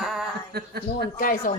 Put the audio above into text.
โน่นใกล้สอง